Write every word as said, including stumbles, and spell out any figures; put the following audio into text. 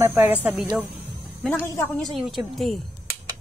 May perlas na bilog. May nakikita ko niya sa YouTube, te.